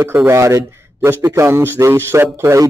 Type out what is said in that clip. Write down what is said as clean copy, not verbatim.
The carotid. This becomes the subclavian.